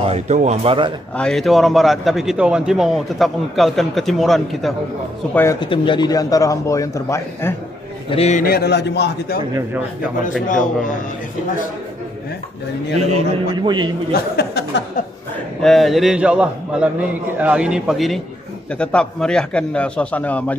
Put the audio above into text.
Itu orang barat. Itu orang barat. Tapi kita orang timur tetap mengekalkan ketimuran kita supaya kita menjadi di antara hamba yang terbaik. Jadi ini adalah jemaah kita daripada surau Ikhlas. Dan ini adalah orang Jadi insya-Allah malam ni, hari ni, pagi ni kita tetap meriahkan suasana majlis.